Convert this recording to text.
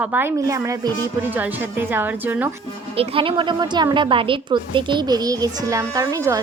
সবাই মিলে আমরা বেরিয়ে পড়ি জলসাতে যাওয়ার জন্য। এখানে মোটামুটি আমরা বাড়ির প্রত্যেকেই বেরিয়ে গেছিলাম, কারণ এই।